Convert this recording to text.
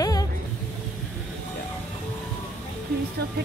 Can you still pick?